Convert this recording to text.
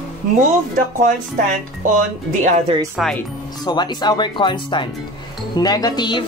Move the constant on the other side. So what is our constant? Negative.